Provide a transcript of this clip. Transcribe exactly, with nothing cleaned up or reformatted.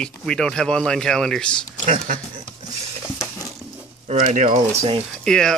We don't have online calendars. Right, they're all the same. Yeah.